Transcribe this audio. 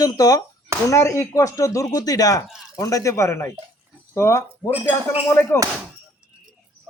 পর্যন্ত ওনার এই কষ্ট দুর্গতিটা হন্ডাইতে পারে নাই। তো মুরব্বী, আসসালামু আলাইকুম।